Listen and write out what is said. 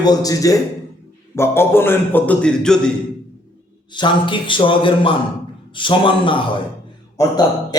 বলছি যে বা অপনয়ন পদ্ধতির যদি সাংখ্যিক সহগের মান সমান না হয়, অর্থাৎ।